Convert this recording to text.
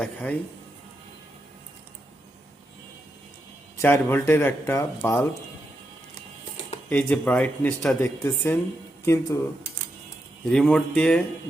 দেখাই, 4 ভোল্টের একটা বাল্ব। এই যে ব্রাইটনেসটা দেখতেছেন, কিন্তু রিমোট দিয়ে।